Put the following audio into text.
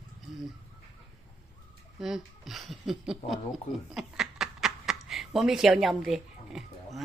ตอนลุกขึ้น บ่มีเขียวยำติ แล้ว